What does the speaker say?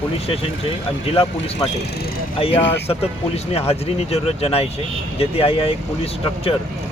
Police station છે અને જિલ્લા પોલીસ માટે અહીંયા સતત પોલીસની હાજરીની જરૂરત જણાય છે, જેથી અહીંયા એક પોલીસ સ્ટ્રક્ચર.